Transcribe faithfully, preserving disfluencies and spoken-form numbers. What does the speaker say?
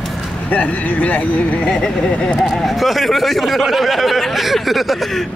Dibilangin.